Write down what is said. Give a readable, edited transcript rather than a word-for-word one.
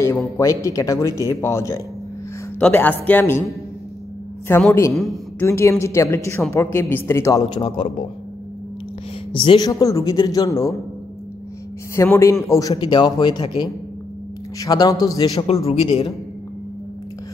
এবং কয়েকটি ক্যাটাগরিতে পাওয়া যায়। তবে আজকে আমি ফ্যামোডিন 20 mg ট্যাবলেটটি সম্পর্কে বিস্তারিত আলোচনা করব। যে সকল রোগীদের জন্য ফেমোডিন ঔষধটি দেওয়া হয়ে থাকে, সাধারণত যে সকল রোগীদের